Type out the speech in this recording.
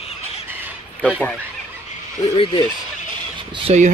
Go Okay. Read this. So you.